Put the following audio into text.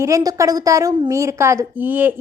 మీరెందుకు కడుగుతారు? మీరు కాదు, ఈ